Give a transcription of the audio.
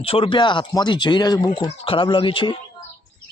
500 રૂપિયા હાથમાંથી જઈ રહ્યા છે, બહુ ખરાબ લાગે છે.